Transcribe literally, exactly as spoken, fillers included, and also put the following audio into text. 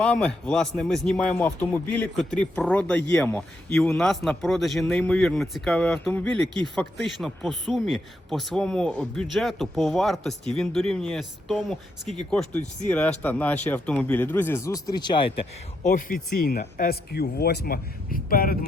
Вами, власне, ми знімаємо автомобілі, котрі продаємо. І у нас на продажі неймовірно цікавий автомобіль, який фактично по сумі, по своєму бюджету, по вартості він дорівнює тому, скільки коштують всі решта наші автомобілі. Друзі, зустрічайте: офіційна S Q вісім вперед.